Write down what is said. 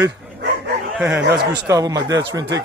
And that's Gustavo, my dad's friend, taking.